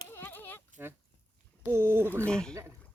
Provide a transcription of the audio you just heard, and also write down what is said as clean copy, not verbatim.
ปู นี่